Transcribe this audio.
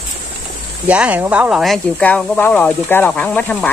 Giá hàng có báo rồi ha, chiều cao có báo rồi, chiều cao là khoảng 1m27.